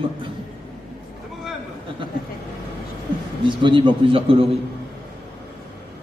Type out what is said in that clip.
Disponible en plusieurs coloris.